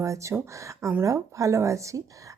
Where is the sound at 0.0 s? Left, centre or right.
Right.